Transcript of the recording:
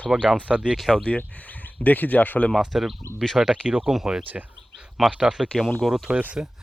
অথবা গামছা দিয়ে খেয়াও দিয়ে দেখি যে আসলে মাছের বিষয়টা কীরকম হয়েছে, মাছটা আসলে কেমন গ্রোথ হয়েছে।